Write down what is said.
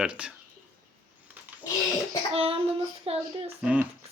Ayağını nasıl kaldırıyorsun? Hı.